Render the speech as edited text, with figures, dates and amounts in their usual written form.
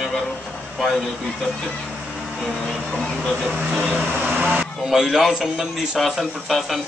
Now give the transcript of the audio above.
अगर पाए गए कोई तथ्य, रजत किया जाए। और महिलाओं संबंधी शासन प्रशासन।